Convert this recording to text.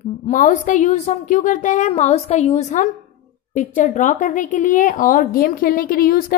Mouse का use हम क्यों करते हैं? माउस का यूज़ हम पिक्चर ड्रॉ करने के लिए और गेम खेलने के लिए यूज़।